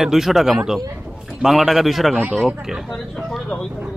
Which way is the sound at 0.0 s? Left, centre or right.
Centre.